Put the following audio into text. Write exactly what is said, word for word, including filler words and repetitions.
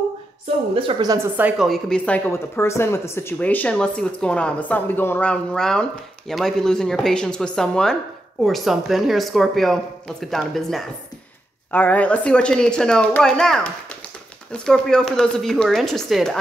So this represents a cycle. You could be a cycle with a person, with a situation. Let's see what's going on. But something be going round and round. You might be losing your patience with someone or something. Here's Scorpio. Let's get down to business. All right, let's see what you need to know right now. And Scorpio, for those of you who are interested,